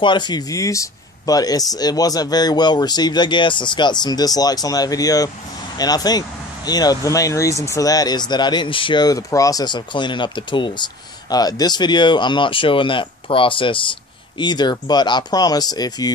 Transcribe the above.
Quite a few views, but it wasn't very well received, I guess. It's got some dislikes on that video, and I think, you know, the main reason for that is that I didn't show the process of cleaning up the tools. This video, I'm not showing that process either, but I promise if you